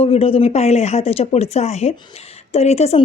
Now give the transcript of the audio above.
Video तुम्ही पाहिला आहे, हा त्याच्या पुढचा आहे. तर इथे.